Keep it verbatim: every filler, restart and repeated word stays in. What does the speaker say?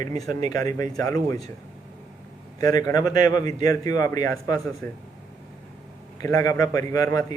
એડમિશનની કાર્યવાહી ચાલુ હોય છે, ત્યારે ઘણા બધા એવા વિદ્યાર્થીઓ આપણી આસપાસ હશે, કેટલાક આપણા પરિવારમાંથી.